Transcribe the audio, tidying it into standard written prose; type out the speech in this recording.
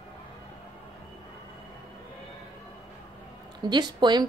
जिस पोएम